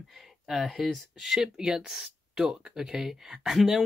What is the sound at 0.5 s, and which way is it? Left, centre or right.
Speech, centre.